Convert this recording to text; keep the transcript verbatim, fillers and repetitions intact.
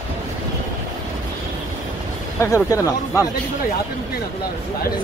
रुकिए ना ma'am, ma'am. थोड़ा यहाँ पे रुकिए ना, थोड़ा।